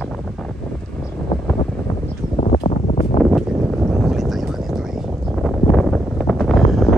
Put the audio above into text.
Huli tayo nito eh.